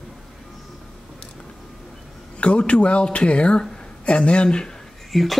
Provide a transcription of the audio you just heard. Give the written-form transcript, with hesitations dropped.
Go to Altair, and then you click.